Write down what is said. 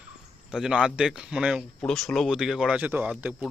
তার জন্য অর্ধেক মানে পুরো স্লোপ ওদিকে করা আছে, তো অর্ধেক পুরো।